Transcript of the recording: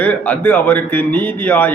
அது அவருக்கு நீதியாய்.